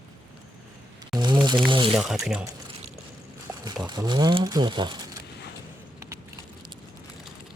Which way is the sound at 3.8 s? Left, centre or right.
Centre.